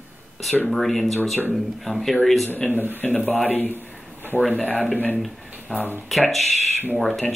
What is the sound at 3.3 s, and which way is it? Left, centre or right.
Speech, left.